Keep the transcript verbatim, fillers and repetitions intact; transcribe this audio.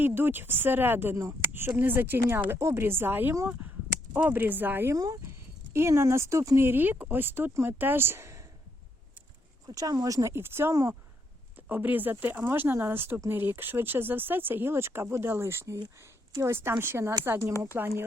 Йдуть всередину, щоб не затіняли. Обрізаємо, обрізаємо. І на наступний рік ось тут ми теж, хоча можна і в цьому обрізати, а можна на наступний рік. Швидше за все, ця гілочка буде лишньою. І ось там ще на задньому плані.